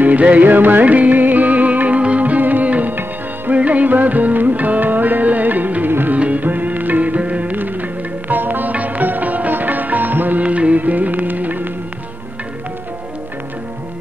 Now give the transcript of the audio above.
இதயமடி இங்கு விளைவதும் பாடலடி. வெள்ளிதழ் மல்லிகை.